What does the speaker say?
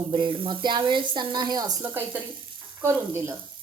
Bread. मग त्यावेळेस त्यांना हे असलं काहीतरी करून दिलं.